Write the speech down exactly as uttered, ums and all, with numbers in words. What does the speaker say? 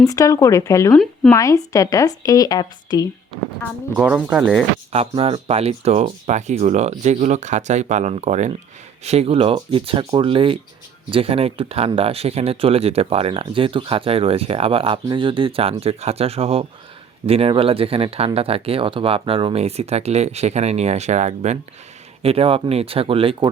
Install করে ফেলুন মাই status এই অ্যাপসটি। গরমকালে আপনার পালিত পাখিগুলো যেগুলো খাঁচায় পালন করেন, সেগুলো ইচ্ছা করলেই যেখানে একটু ঠান্ডা সেখানে চলে যেতে পারে না, যেহেতু খাঁচায় রয়েছে। আবার আপনি যদি চান যে খাঁচাসহ দিনের বেলা যেখানে ঠান্ডা থাকে অথবা আপনার রুমে এসি থাকলে সেখানে নিয়ে এসে রাখবেন, এটাও আপনি ইচ্ছা করলেই।